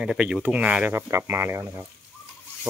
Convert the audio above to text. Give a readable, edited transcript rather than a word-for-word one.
ไม่ได้ไปอยู่ทุ่งนาแล้วครับ กลับมาแล้วนะครับ